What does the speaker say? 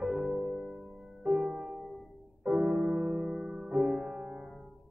(no speech)